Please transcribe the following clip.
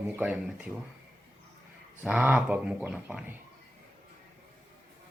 મુકાય એમ નથી હો. સા પગ મૂકોના પાણી.